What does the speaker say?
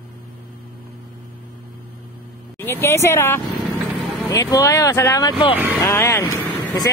Ingat kayo, sir, ha. Ingat po kayo. Salamat po. Ayan. Si Sir.